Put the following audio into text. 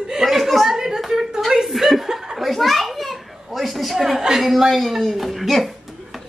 Why is this? That's your toys. Why is this? Why is this connected in my gift?